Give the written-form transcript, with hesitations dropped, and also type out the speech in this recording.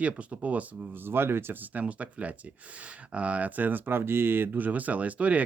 Поступово звалюється в систему стагфляції. Це насправді дуже весела історія.